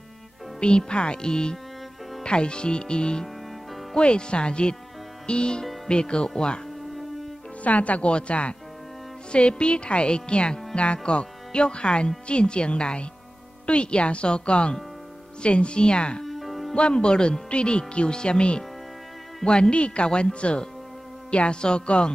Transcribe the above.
鞭拍伊，刣死伊。过3日，伊欲阁活。35节，西庇太的囝雅各、约翰进前来，对耶稣讲：先生啊，阮无论对你求啥物，愿你共阮做。耶稣讲。